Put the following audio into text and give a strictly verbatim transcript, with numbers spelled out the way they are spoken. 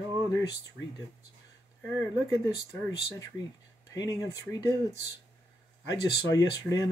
Oh, there's three dudes. There, look at this third century painting of three dudes. I just saw yesterday on